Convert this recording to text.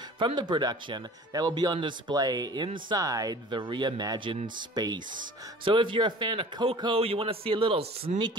from the production that will be on display inside the reimagined space. So if you're a fan of Coco, you want to see a little sneaky